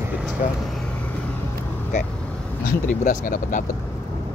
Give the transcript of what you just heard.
Sekarang kayak ngantri beras nggak dapet dapet.